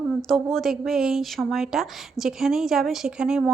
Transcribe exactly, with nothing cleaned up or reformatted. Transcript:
তবুও দেখবে এই সময়টা যেখানেই যাবে সেখানেই।